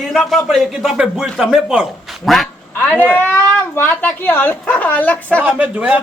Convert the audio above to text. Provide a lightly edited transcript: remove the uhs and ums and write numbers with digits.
ના પડે, પણ એક હિસાબે ભૂલ તમે પડો. અરે, વાત આખી અલગ છે. અમે જોયા.